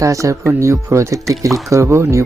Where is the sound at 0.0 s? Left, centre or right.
Right.